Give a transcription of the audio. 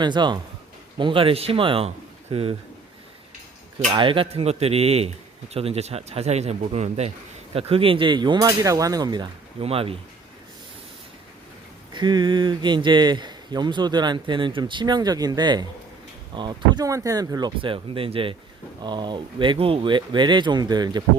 면서 뭔가를 심어요. 그 알 같은 것들이 저도 이제 자세하게 잘 모르는데, 그러니까 그게 이제 요마비라고 하는 겁니다. 요마비. 그게 이제 염소들한테는 좀 치명적인데, 토종한테는 별로 없어요. 근데 이제 외래종들, 이제